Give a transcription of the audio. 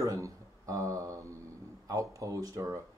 Outpost or a